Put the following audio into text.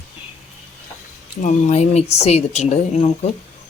നന്നായി മിക്സ് ചെയ്തിട്ടുണ്ട്. ഇനി നമുക്ക്